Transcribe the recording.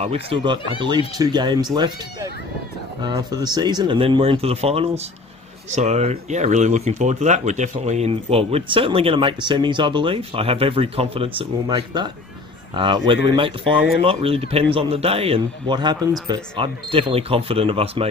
We've still got, I believe, 2 games left for the season, and then we're into the finals. So, yeah, really looking forward to that. We're definitely in, well, we're certainly going to make the semis, I believe. I have every confidence that we'll make that. Whether we make the final or not really depends on the day and what happens, but I'm definitely confident of us making.